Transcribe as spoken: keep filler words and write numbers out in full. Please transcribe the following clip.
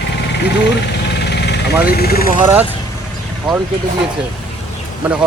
ইঁদুর, আমাদের ইঁদুর মহারাজ হর্ন কেটে দিয়েছে, মানে।